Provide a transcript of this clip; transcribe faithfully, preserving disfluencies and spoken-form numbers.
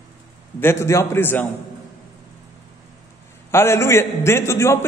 Dentro de uma prisão. Aleluia, dentro de uma